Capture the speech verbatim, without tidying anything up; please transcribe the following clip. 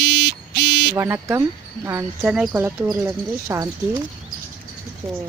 வணக்கம், நான் சென்னை கொளத்தூர்லேருந்து சாந்தி. இப்போது.